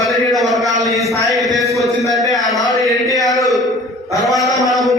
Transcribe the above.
బలహీన వర్గాలను ఈ స్థాయికి తీసుకొచ్చిందంటే ఆనాడు ఎన్టీఆర్, తర్వాత మన.